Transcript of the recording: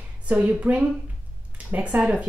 So you bring backside of